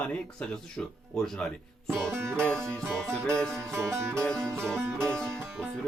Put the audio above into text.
Yani kısacası şu orijinali. Sol, si, re, si, sol, si, re, si, sol, si, re, si, sol, si, re, si, sol, si, re.